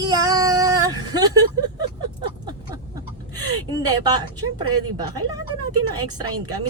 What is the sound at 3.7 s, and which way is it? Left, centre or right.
Speech, centre.